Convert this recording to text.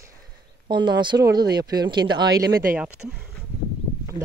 Ondan sonra orada da yapıyorum. Kendi aileme de yaptım.